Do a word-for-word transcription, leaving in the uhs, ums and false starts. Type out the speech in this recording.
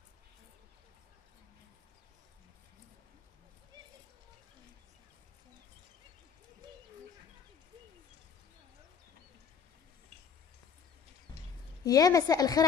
يا مساء الخير.